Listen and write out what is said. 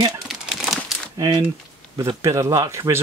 And with a bit of luck,